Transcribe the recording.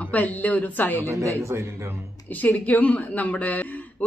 അപ്പൊ എല്ലാവരും സൈലന്റ് ആയി. സൈലന്റ് ആണ്. ശരിക്കും നമ്മുടെ.